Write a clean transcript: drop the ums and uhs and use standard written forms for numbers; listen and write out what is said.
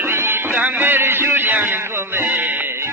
Tamer Julian Gole.